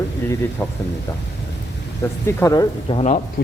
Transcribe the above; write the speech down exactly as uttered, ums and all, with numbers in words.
일일이 적습니다. 그래서 스티커를 이렇게 하나.